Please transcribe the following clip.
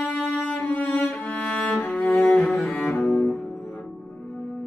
(no speech)